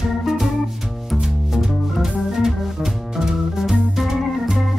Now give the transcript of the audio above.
(no speech)